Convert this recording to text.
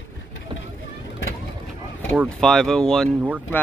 Ford 501 Workmaster.